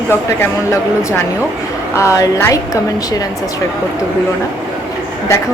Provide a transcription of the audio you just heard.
ব্লগটা কেমন লাগলো জানিও, আর like, comment, share and subscribe করতে ভুলো না। দেখা।